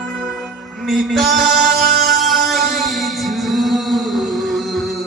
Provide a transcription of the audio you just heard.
Nitai.